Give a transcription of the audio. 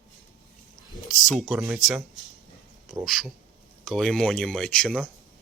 Цукорниця. Прошу. Клеймо Німеччина.